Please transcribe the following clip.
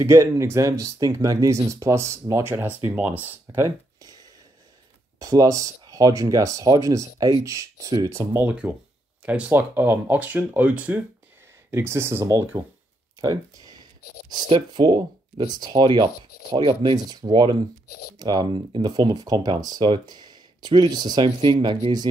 To get in an exam, just think magnesium is plus, nitrate has to be minus, okay? Plus hydrogen gas. Hydrogen is H2, it's a molecule, okay? Just like oxygen, O2, it exists as a molecule, okay? Step four, let's tidy up. Tidy up means it's write them in the form of compounds. So it's really just the same thing, magnesium.